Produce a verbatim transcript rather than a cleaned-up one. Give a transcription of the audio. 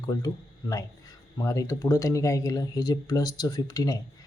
Equal to nine. मग आता इथं पुढं त्यांनी काय केलं? हे जे प्लसचं फिफ्टीन आहे.